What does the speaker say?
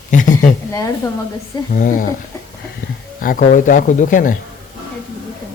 એટલે અડધો મગજ છે. હા, આખો હોય તો આખું દુખે ને. એટલું દુખે.